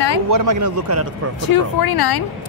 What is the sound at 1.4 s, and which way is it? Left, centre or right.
Speech, left.